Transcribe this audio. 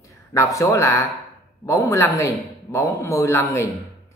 Đọc số là 45.000, 45.000.